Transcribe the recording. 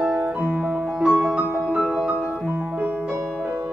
(no speech)